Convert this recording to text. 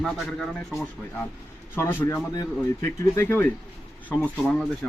না থাকার কারণে সমস্যা হয়। আর সরাসরি আমাদের ওই ফ্যাক্টরি থেকে ওই সমস্ত বাংলাদেশে।